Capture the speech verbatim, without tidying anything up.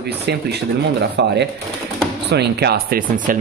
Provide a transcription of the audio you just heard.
Più semplice del mondo da fare, sono incastri essenzialmente.